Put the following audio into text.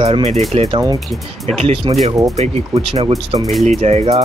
घर में देख लेता हूँ कि एटलीस्ट मुझे होप है कि कुछ ना कुछ तो मिल ही जाएगा।